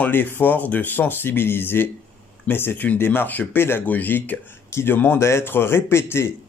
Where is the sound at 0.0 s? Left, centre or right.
Left.